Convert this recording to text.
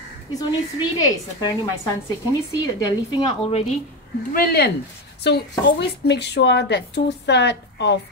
It's only 3 days. Apparently my son said, can you see that they're leafing out already? Brilliant. So always make sure that 2/3 of